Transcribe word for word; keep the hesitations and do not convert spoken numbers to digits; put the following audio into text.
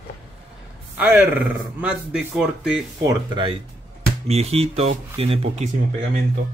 A ver, mat de corte Fortrite. Viejito, tiene poquísimo pegamento.